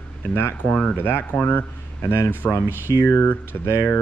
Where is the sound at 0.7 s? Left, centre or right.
Left.